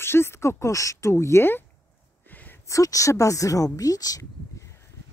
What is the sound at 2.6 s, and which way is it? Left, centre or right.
Speech, left.